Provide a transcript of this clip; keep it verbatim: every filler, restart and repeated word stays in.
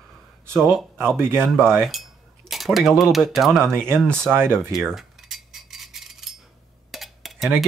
So I'll begin by putting a little bit down on the inside of here. And again,